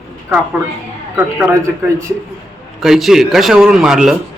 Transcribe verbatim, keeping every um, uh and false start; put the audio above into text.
कापड कट करायचे कैची. कैची कशावरून मारलं?